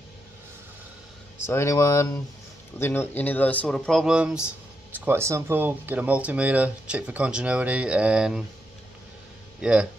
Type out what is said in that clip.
So anyone with any of those sort of problems, it's quite simple. Get a multimeter, check for continuity, and yeah,